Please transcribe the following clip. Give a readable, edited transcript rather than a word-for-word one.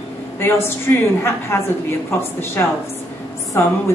They are strewn haphazardly across the shelves, some with